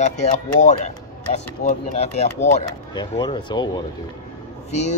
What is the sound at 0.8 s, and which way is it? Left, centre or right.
Speech, left.